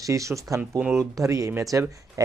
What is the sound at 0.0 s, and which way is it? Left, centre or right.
Speech, right.